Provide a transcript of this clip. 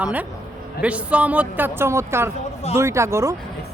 সামনে বেশ চমৎকার চমৎকার দুইটা গরু।